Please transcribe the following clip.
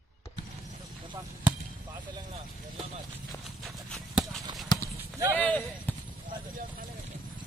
पास है लंगड़ा, जलना मत।